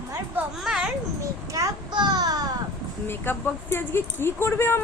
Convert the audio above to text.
আমার বম্মার makeup box. Makeup বক্সে আজকে কি করবে?